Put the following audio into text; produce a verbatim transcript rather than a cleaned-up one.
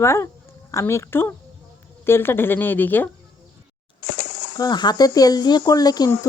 এবার আমি একটু তেলটা ঢেলে নিই এদিকে, কারণ হাতে তেল দিয়ে করলে কিন্তু।